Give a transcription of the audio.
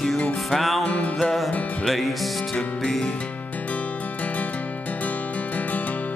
You found the place to be.